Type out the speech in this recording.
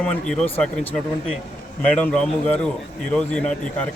ఈరోజు సహకరించినటువంటి మేడం రాము గారు ఈరోజు ఈనాటి ఈ కార్యక్రమం.